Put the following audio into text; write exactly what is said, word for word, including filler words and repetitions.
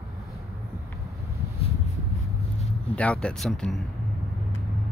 Doubt that something.